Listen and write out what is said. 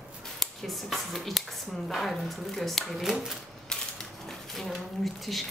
Kesip size iç kısmını da ayrıntılı göstereyim. İnanın müthiş.